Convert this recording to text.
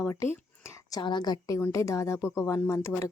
కాబట్టి చాలా గట్టిగా ఉంటాయి. దాదాపు ఒక 1 మంత్ వరకు.